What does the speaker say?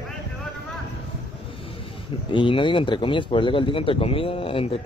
Y no digo entre comillas por el gol, digo entre comillas, entre